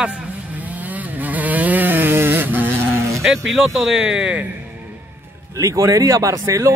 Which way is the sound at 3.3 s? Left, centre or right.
Centre.